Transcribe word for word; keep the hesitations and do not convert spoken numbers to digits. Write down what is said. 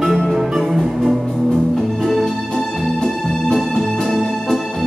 (no speech)